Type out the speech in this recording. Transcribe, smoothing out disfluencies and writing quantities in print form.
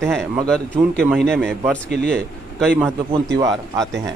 हैं, मगर जून के महीने में वर्ष के लिए कई महत्वपूर्ण त्यौहार आते हैं।